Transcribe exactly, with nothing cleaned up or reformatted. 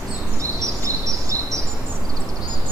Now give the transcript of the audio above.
(no speech)